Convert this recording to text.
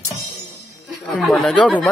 Mana jauh.